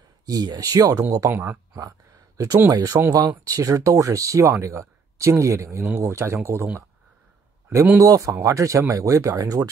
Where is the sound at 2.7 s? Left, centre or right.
Right.